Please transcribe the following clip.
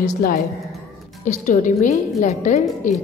His life. Story में letter A।